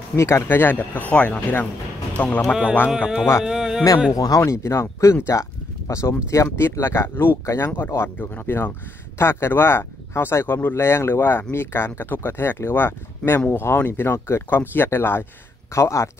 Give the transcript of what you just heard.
มีการเคลื่อนย้ายแบบค่อยๆเนาะพี่น้อง ต้องระมัดระวังครับ เพราะว่าแม่หมูของเฮานี่พี่น้องเพิ่งจะผสมเทียมติด แล้วก็ลูกก็ยังอ่อนๆอยู่เนาะพี่น้อง ถ้าเกิดว่าเฮาใช้ความรุนแรง หรือว่ามีการกระทบกระแทก หรือว่าแม่หมูของเฮานี่พี่น้องเกิดความเครียดหลายๆ เขาอาจ